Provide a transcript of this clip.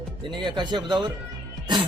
त्यांनी एका शब्दावर.